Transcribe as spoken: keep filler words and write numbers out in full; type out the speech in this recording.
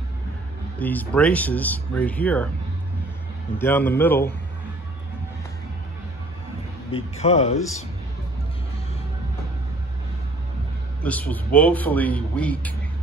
These braces right here and down the middle because this was woefully weak.